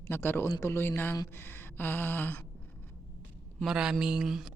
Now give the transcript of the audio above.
Nagkaroon tuloy ng maraming.